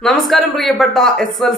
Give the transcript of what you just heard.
നമസ്കാരം പ്രിയപ്പെട്ട SL.